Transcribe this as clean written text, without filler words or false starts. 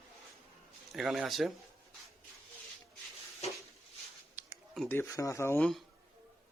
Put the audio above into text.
এখানে আছে দেবসেনা সাউন্ড।